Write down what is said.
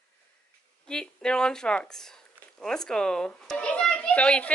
Yeet their lunchbox. Let's go. So we